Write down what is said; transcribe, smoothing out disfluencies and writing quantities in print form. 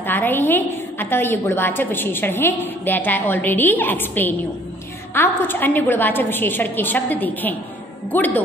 बता रहे हैं, अतः ये गुणवाचक विशेषण हैं। That I already explain you. आप कुछ अन्य गुणवाचक विशेषण के शब्द देखें। गुण।